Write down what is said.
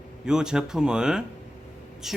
이 제품을.